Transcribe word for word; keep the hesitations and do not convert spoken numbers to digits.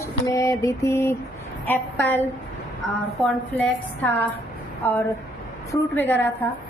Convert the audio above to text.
मैं दी थी एप्पल और कॉर्नफ्लेक्स था और फ्रूट वगैरह था।